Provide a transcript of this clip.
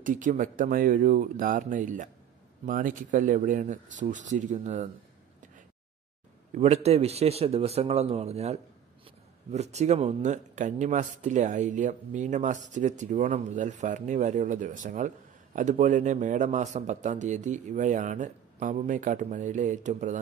വ്യക്തിക്കും വ്യക്തമായ ഒരു ധാരണയില്ല മാണിക്യക്കല്ല് എവിടെയാണ് സൂക്ഷിച്ചിരിക്കുന്നതെന്ന്. ഇവിടുത്തെ വിശേഷ ദിവസങ്ങളെന്ന് പറഞ്ഞാൽ വൃശ്ചികം 1, കന്നിമാസത്തിലെ ആയില്യം, മീനമാസത്തിലെ തിരുവോണം മുതൽ ഭരണി വരെയുള്ള ദിവസങ്ങൾ, അതുപോലെ തന്നെ മേടമാസം 10-ാം തീയതി, ഇവയാണ് പാമ്പുമേക്കാട്ട് മനയിലെ ഏറ്റവും പ്രധാന.